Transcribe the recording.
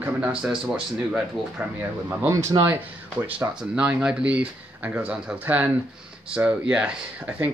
Coming downstairs to watch the new Red Dwarf premiere with my mum tonight, which starts at 9, I believe, and goes on till 10. So yeah, I think.